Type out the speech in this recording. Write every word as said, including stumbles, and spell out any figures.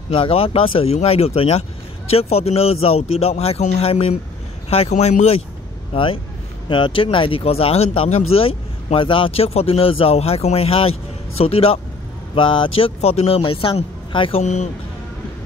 Là các bác đã sở hữu ngay được rồi nhá. Chiếc Fortuner dầu tự động hai không hai mươi, hai không hai mươi. Đấy. À, chiếc này thì có giá hơn tám trăm rưỡi. Ngoài ra chiếc Fortuner dầu hai không hai hai số tự động và chiếc Fortuner máy xăng hai không.